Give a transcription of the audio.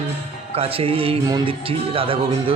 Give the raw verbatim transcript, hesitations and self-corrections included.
কাছেই এই মন্দিরটি রাধা গোবিন্দ।